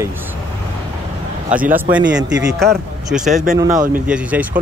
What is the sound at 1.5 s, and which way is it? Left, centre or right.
Speech, centre.